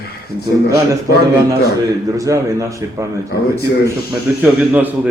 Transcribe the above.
Інтелектуальна складова нашої держави і нашої пам'яті. Хотів би, щоб ми до цього відносили.